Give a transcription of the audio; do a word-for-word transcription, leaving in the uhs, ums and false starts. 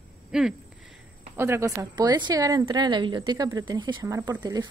Mm. Otra cosa, podés llegar a entrar a la biblioteca, pero tenés que llamar por teléfono.